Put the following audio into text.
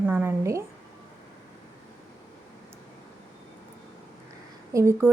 ఇవి కూడా.